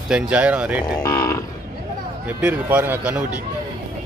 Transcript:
5000 rate. எப்படி இருக்கு பாருங்க கண்ணுக்குட்டி.